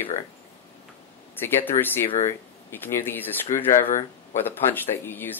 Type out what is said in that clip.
To get the receiver, you can either use a screwdriver or the punch that you used.